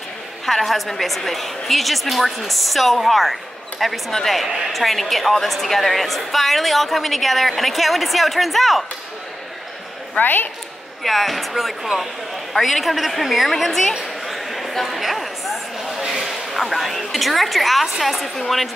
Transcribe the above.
Had a husband, basically. He's just been working so hard every single day trying to get all this together, and it's finally all coming together, and I can't wait to see how it turns out. Right? Yeah, it's really cool. Are you gonna come to the premiere, Mackenzie? Yes. All right. The director asked us if we wanted to